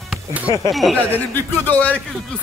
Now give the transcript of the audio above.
Viado, ele bicudou o Eric.